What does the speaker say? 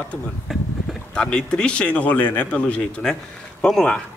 Mano. Tá meio triste aí no rolê, né? Pelo jeito, né? Vamos lá.